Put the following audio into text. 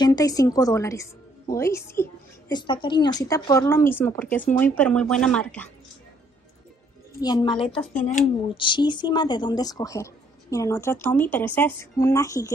$85. Uy, sí, está cariñosita por lo mismo, porque es muy, pero muy buena marca. Y en maletas tienen muchísima de dónde escoger. Miren, otra Tommy, pero esa es una gigante.